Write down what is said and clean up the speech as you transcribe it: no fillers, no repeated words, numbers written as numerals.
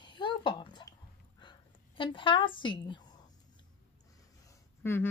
Hubert and Passy.